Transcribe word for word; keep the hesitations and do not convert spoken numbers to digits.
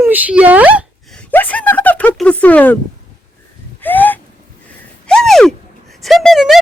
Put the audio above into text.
Ya? Ya sen ne kadar tatlısın. He? He mi? Sen beni ne